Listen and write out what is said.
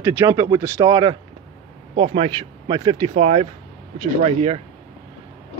To jump it with the starter off my 55, which is right here.